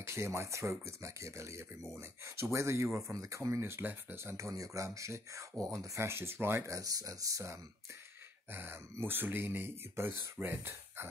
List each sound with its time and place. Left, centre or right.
0.0 s speech: right
6.6 s speech: right
8.5 s speech: right